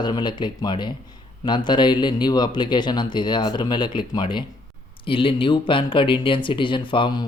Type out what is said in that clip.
ಅದ್ರ ಮೇಲೆ ಕ್ಲಿಕ್ ಮಾಡಿ. ನಂತರ ಇಲ್ಲಿ ನ್ಯೂ ಅಪ್ಲಿಕೇಶನ್ ಅಂತಿದೆ, ಅದ್ರ ಮೇಲೆ ಕ್ಲಿಕ್ ಮಾಡಿ. ಇಲ್ಲಿ "New PAN card Indian citizen form".